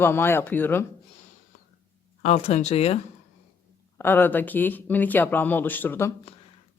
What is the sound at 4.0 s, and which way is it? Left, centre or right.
A woman's voice, centre.